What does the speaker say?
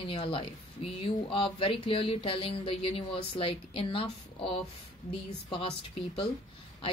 In your life. You are very clearly telling the universe, like, enough of these past people. I